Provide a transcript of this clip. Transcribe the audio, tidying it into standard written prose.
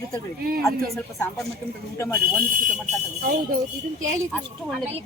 ತಗೊಳ್ಳಿ. ಅದಕ್ಕೆ ಒಂದ್ ಸ್ವಲ್ಪ ಸಾಂಬಾರ್ ಮಾಡ್ಕೊಂಡು ಊಟ ಮಾಡಿ, ಒಂದು ಊಟ ಮಾಡಿ ಸಾಕಾಗುತ್ತೆ. ಹೌದೌದು, ಇದನ್ನ ಕೇಳಿದ್ದೀನಿ. ಅಷ್ಟು ಒಳ್ಳೇದು.